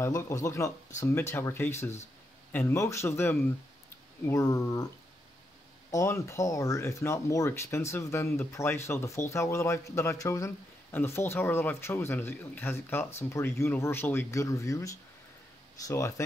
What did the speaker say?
I was looking up some Midtower cases, and most of them were on par, if not more expensive than the price of the full tower that I've chosen. And the full tower that I've chosen has got some pretty universally good reviews. So I think.